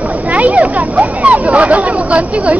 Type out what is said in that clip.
大遊館。私も勘違い。